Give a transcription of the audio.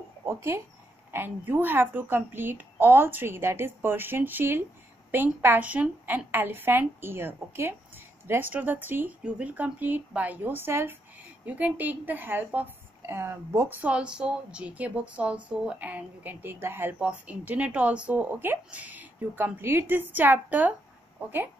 Okay, and you have to complete all three, that is Persian Shield, Pink Passion and Elephant Ear. Okay, rest of the three you will complete by yourself. You can take the help of books also, JK books also, and you can take the help of internet also. Okay, you complete this chapter. Okay.